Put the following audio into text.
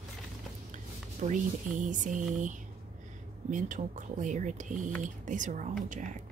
Breathe Easy, Mental Clarity. These are all Jack.